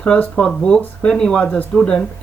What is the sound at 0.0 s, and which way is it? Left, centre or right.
Speech, centre.